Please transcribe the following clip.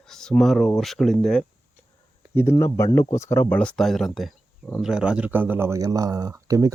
ಸುಮಾರು ವರ್ಷಗಳ ಹಿಂದೆ ಇದನ್ನು ಬಣ್ಣಕ್ಕೋಸ್ಕರ ಬಳಸ್ತಾ ಇದ್ರಂತೆ. ಅಂದರೆ ರಾಜರ ಕಾಲದಲ್ಲಿ ಅವಾಗೆಲ್ಲ ಕೆಮಿಕಲ್.